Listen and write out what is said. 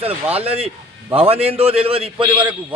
వాళ్ళది భవన్ ఏందో తెలియదు ఇప్పటి వరకు.